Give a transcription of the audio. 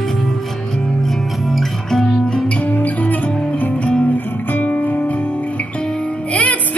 It's